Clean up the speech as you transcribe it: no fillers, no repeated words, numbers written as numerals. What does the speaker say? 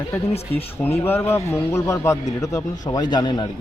একটা জিনিস কি, শনিবার বা মঙ্গলবার বাদ দিলে, এটা তো আপনারা সবাই জানেন আর কি।